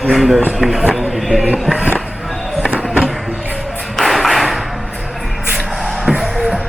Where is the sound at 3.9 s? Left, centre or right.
Centre.